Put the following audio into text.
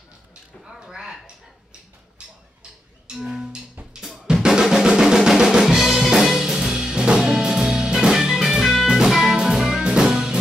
All right.